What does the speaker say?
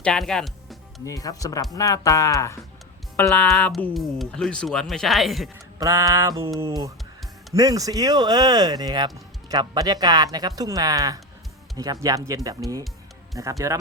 จานกัน นี่ครับสำหรับหน้าตา ปลาบูลุยสวนไม่ใช่ ปลาบู นึ่งซีอิ๊วเออนี่ครับกับบรรยากาศนะครับทุ่งนา นี่ครับยามเย็นแบบนี้นะครับเดี๋ยวเรา